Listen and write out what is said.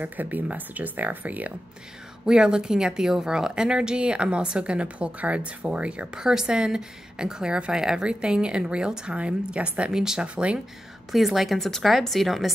There could be messages there for you. We are looking at the overall energy. I'm also going to pull cards for your person and clarify everything in real time. Yes, that means shuffling. Please like and subscribe so you don't miss